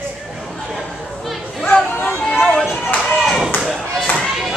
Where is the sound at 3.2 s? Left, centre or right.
Centre.